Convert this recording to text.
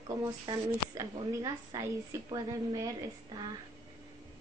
Cómo están mis albóndigas. Ahí sí pueden ver, está.